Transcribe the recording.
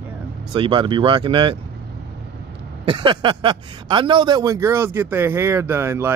Yeah. So you about to be rocking that? I know that when girls get their hair done,